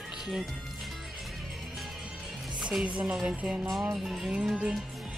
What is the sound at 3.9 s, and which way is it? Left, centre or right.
Speech, centre.